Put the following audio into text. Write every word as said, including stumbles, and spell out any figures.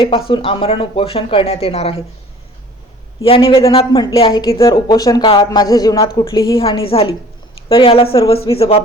पासून आमरण उपोषण करण्यात येणार आहे. या निवेदनात म्हटले आहे की, जर उपोषण काळात माझ्या जीवनात कुठलीही हानी झाली तर याला सर्वस्वी जबाबदार.